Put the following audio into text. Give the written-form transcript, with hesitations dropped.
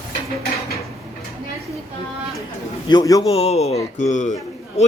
안녕하십니까. 요거 그.